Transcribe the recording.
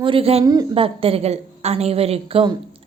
முருகன் பக்தர்கள் அனைவருக்கும்.